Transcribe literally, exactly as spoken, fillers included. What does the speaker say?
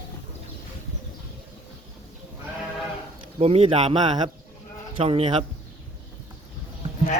บ่มีดราม่าครับ ช่องนี้ครับ